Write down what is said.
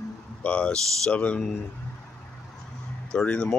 By 7:30 in the morning.